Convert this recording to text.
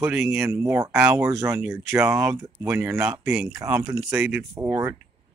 Putting in more hours on your job when you're not being compensated for it.